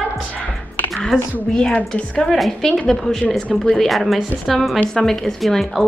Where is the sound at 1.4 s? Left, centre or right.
Centre.